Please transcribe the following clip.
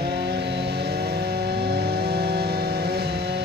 (no speech)